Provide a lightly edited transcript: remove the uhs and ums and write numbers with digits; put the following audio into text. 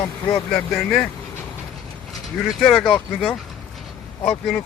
Problemlerini yürüterek aklını.